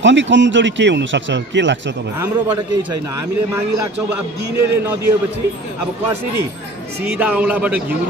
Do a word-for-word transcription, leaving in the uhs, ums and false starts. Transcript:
कमी कमजोरी के हुनसक्छ, के लाग्छ तपाईँ? हाम्रोबाट केही छैन, हामीले मागिरहेको छौँ। अब दिनेले नदिएपछि अब कसरी सिधा औँलाबाट घिउ।